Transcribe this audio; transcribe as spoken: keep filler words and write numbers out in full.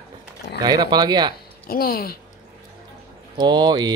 Terakhir apa lagi ya? Ini. Oh iya.